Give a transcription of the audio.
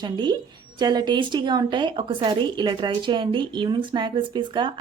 అండి. చాలా టేస్టీగా ఉంటాయి. ఒకసారి ఇలా ట్రై చేయండి. Evening snack రెసిపీస్గా.